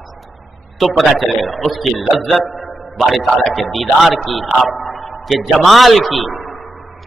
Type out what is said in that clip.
तो पता चलेगा उसकी लज्जत बारी ताला के दीदार की, आपके जमाल की।